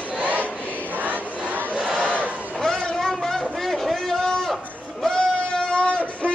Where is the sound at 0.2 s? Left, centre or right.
Right.